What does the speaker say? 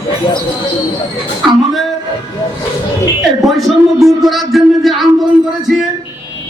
আমাদের এই বৈষম্য দূর করার জন্য যে আন্দোলন করেছি,